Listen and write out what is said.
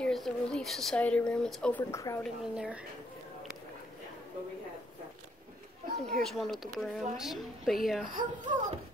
Here's the Relief Society room. It's overcrowded in there. And here's one of the rooms. But yeah.